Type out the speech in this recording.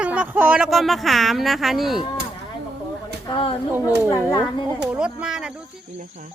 ทั้งมะคอแล้วก็มะขามนะคะนี่ ก็ โอ้โห หลานๆนี่แหละ โอ้โหรถมานะดูสินี่นะคะ